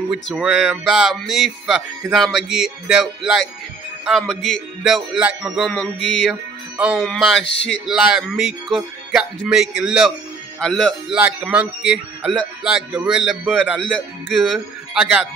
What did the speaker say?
What you worrying about me for? Cause I'ma get dope like, I'ma get dope like my grandma give. On my shit like Mika. Got Jamaican look. I look like a monkey. I look like gorilla, but I look good. I got